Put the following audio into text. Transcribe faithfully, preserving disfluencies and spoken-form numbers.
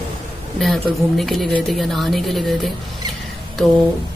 नहर पर घूमने के लिए गए थे या नहाने के लिए गए थे। तो।